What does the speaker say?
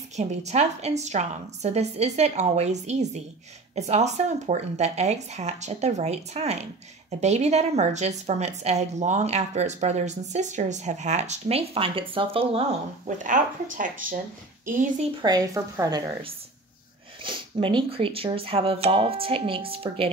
Can be tough and strong, so this isn't always easy. It's also important that eggs hatch at the right time. A baby that emerges from its egg long after its brothers and sisters have hatched may find itself alone, without protection, easy prey for predators. Many creatures have evolved techniques for getting